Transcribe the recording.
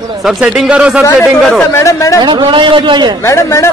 सब सेटिंग करो, सब सेटिंग करो। Madam madam madam थोड़ा ये बाजू आइए। Madam madam.